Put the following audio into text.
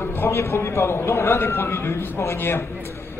Premier produit, pardon, non, l'un des produits de Ulysse Morinière.